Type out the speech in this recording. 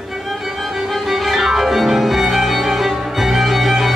(no speech)